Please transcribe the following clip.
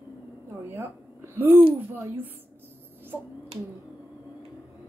Oh, yeah. Move, you fucking.